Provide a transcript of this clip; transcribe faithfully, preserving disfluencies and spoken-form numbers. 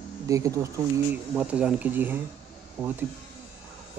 देखिए दोस्तों, ये माता जानकी जी हैं, बहुत ही।